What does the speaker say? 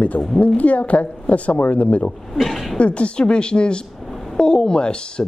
Middle. Yeah, okay, that's somewhere in the middle. The distribution is almost